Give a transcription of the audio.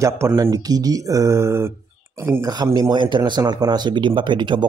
Jàppoon nañ ni kii di nga xam ni mooy international français bi di Mbappé du ca bokk.